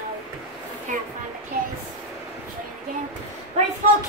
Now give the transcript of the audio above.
I can't find the case to show you the game. But it's called.